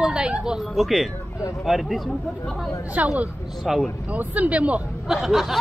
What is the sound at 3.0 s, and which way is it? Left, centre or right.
Speech, right.